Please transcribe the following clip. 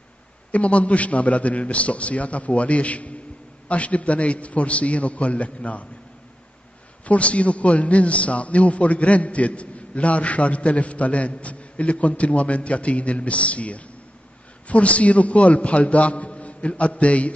Imma m'għandux nagħmilha din il-mistoqsija, tafu għaliex? Għax nibda ngħid forsi jien ukoll hekk nagħmel. Forsi jien ukoll ninsa, nieħu for granted l-10,000 talent illi kontinwament jagħtini l-Missier. Forsi jien ukoll bħal dak il-qaddej.